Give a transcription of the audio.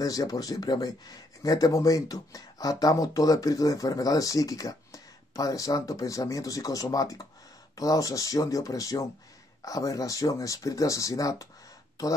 Por siempre, amén. En este momento atamos todo espíritu de enfermedades psíquicas, Padre Santo, pensamiento psicosomático, toda obsesión de opresión, aberración, espíritu de asesinato, toda